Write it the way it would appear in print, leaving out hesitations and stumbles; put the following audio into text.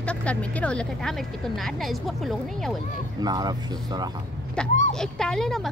أكتر من كده ولا كانت عملت، كنا قعدنا أسبوع في الأغنية ولا إيه؟ ما أعرفش بصراحة. طب اقطع لنا.